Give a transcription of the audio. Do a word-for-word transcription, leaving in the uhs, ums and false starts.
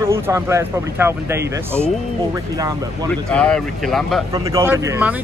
All-time player is probably Kelvin Davis Ooh. Or Rickie Lambert. One of the two. Uh, Rickie Lambert. From the golden years.